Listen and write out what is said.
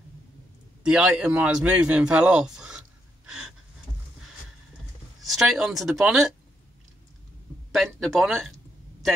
The item I was moving fell off. Straight onto the bonnet, bent the bonnet.